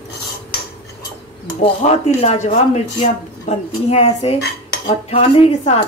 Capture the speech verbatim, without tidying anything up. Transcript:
बहुत ही लाजवाब मिर्चियाँ बनती हैं ऐसे, और खाने के साथ।